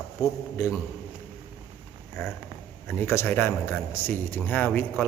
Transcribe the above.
ปุ๊บดึง นะอันนี้ก็ใช้ได้เหมือนกัน 4-5 วิก็